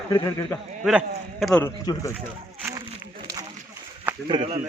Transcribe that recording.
ಹಿಡ್ಕ ಹಿಡ್ಕ ಹಿಡ್ಕ ವೀರ ಎತ್ತವರು ಚೂ ಹಿಡ್ಕ. ಹಿಡ್ಕ.